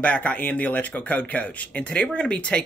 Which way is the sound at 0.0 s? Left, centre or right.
Left.